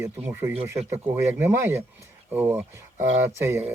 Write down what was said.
Тому що його ще такого як немає. О, а це.